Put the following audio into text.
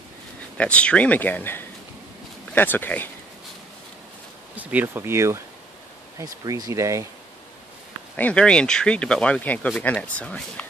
That stream again, but that's okay. Just a beautiful view. Nice breezy day. I am very intrigued about why we can't go behind that sign.